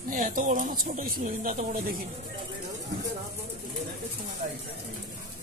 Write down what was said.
এত বড় না, ছোটই ছিল, কিন্তু এত বড় দেখিনি।